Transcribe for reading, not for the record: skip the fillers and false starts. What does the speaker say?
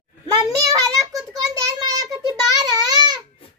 Mummy, ಹೊಲ ಕುತ್ಕೊಂಡ್ ಏನ್ ಮಾಡಾಕತ್ತಿ? ಬಾರ.